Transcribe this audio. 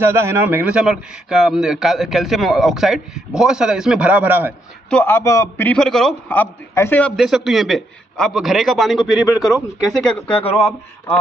ज़्यादा है ना मैग्नीशियम और कैल्शियम ऑक्साइड बहुत ज़्यादा इसमें भरा भरा है। तो आप प्रीफर करो, आप ऐसे आप देख सकते हो यहाँ पे, आप घरे का पानी को प्रीफर करो। कैसे क्या करो आप,